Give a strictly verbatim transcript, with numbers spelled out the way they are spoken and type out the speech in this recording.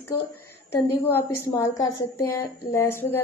इसको तंदी को आप इस्तेमाल कर सकते हैं लेस वगैरह।